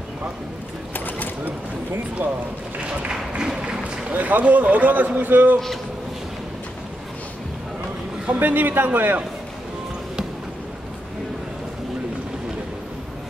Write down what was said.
동수가. 네, 4번 어드 하나 치고 있어요. 선배님이 딴 거예요.